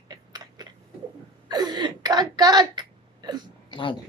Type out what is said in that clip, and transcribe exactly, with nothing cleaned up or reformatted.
Kak, kak.